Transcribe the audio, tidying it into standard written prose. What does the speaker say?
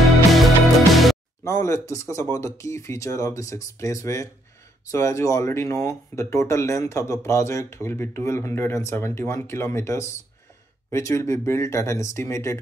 Now let's discuss about the key feature of this expressway. So as you already know, the total length of the project will be 1271 kilometers, which will be built at an estimated